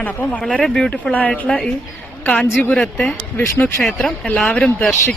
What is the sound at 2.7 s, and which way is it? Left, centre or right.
Speech, centre.